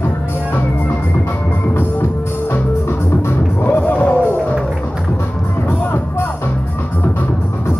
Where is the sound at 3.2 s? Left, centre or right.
Left.